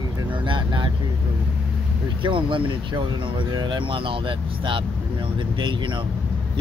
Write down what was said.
And they're not Nazis. They're killing women and children over there. I want all that to stop. You know, the invasion of